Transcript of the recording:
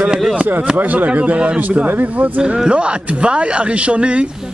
להגיד שהתוואי של הגדר היה משתנה בעקבות זה? לא, התוואי הראשוני.